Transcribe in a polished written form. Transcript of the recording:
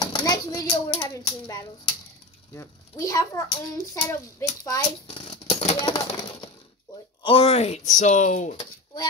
Next video, we're having team battles. Yep. We have our own set of Big Five. We have our, what? Alright, so. We